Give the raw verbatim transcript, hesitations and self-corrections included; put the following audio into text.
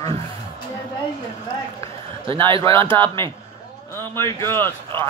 Yeah, that's your back. So now he's right on top of me. Oh my gosh.